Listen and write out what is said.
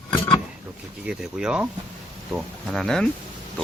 이렇게 끼게 되고요. 또 하나는 또